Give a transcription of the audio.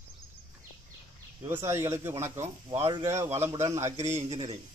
விவசாயிகளுக்கு வணக்கம். வாழ்க வளமுடன் அக்ரி இன்ஜினியரிங்.